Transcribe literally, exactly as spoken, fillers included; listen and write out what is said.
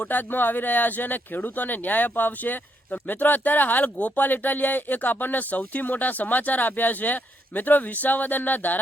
બોટાદમાં આવી રહ્યા છે અને ખેડૂતોને ન્યાય અપાવશે. તો મિત્રો, અત્યારે હાલ ગોપાલ ઇટાલિયાએ એક આપણને સૌથી મોટા સમાચાર આપ્યા છે. મિત્રો, વિસાવદરના ધારા.